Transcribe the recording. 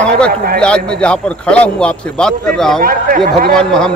होगा, क्योंकि आज मैं जहाँ पर खड़ा हूँ, आपसे बात कर रहा हूँ, ये भगवान।